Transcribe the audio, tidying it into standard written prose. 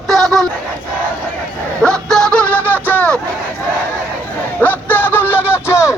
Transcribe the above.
আগুন, রক্তে আগুন লেগেছে, রক্তে আগুন লেগেছে।